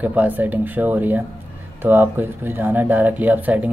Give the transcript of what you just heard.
के पास setting show हो रही है, तो आपको इस पर जाना है। डायरेक्टली आप सेटिंग।